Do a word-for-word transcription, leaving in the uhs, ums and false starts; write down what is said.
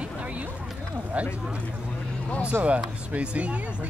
How are you? All right. Also, uh, Spacey.